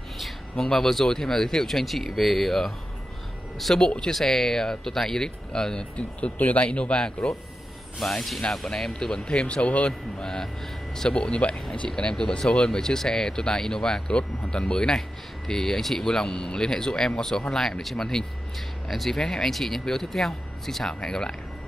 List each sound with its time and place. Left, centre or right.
0.6 s speech: centre; by 7.2 s left
8.0 s speech: centre
8.4 s speech: centre
8.7 s speech: centre
9.1 s speech: centre
10.2 s speech: centre